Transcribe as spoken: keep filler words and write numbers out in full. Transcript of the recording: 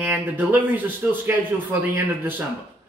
And the deliveries are still scheduled for the end of December.